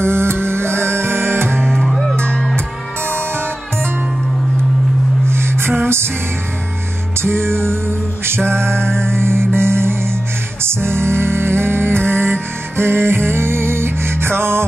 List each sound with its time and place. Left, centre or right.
0.0 s music: right
1.7 s music: centre
2.1 s music: centre
2.5 s music: right
5.3 s music: right
7.2 s music: right